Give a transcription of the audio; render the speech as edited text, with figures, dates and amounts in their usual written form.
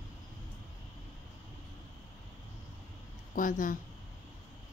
Qua ra.